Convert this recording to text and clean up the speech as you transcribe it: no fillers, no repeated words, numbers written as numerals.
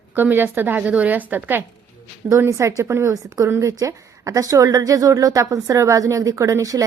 कमी जास्त धागे दोरे असतात काय, दोन्ही साईडचे पण व्यवस्थित करून घ्यायचे. आता शोल्डर जे जोडलं होतं आपण सरळ बाजूने अगदी कडने शिलाई.